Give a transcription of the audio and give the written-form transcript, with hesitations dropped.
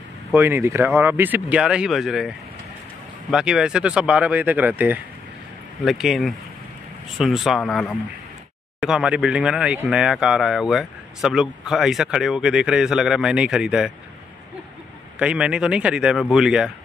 कोई नहीं दिख रहा है। और अभी सिर्फ 11 ही बज रहे हैं, बाकी वैसे तो सब 12 बजे तक रहते हैं, लेकिन सुनसान आलम। देखो हमारी बिल्डिंग में ना एक नया कार आया हुआ है, सब लोग ऐसा खड़े होके देख रहे हैं जैसा लग रहा है मैंने ही ख़रीदा है। कहीं मैंने तो नहीं ख़रीदा है, मैं भूल गया।